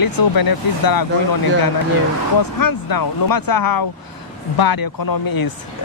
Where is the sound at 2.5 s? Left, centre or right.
Left.